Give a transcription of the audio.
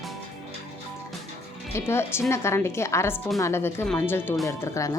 இப்போ சின்ன கரண்டிக்கு அரை ஸ்பூன் அளவுக்கு மஞ்சள் தூள் எடுத்துருக்குறாங்க.